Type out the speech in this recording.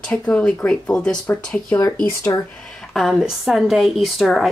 Particularly grateful this particular Easter Sunday, Easter.